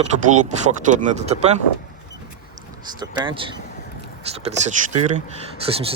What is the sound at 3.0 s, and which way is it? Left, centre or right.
Speech, centre.